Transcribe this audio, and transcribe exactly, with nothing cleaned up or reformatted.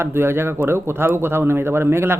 দু এক জায়গা করেও কোথাও কোথাও নেমে যেতে পারে মেঘলা।